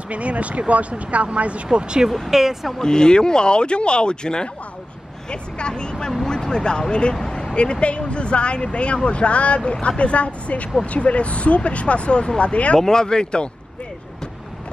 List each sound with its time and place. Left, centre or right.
0.1 s speech: right
1.7 s speech: right
2.3 s speech: centre
2.8 s speech: left
12.7 s speech: left